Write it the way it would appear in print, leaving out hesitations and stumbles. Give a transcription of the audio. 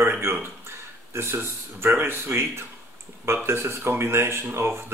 Very good. This is very sweet, but this is combination of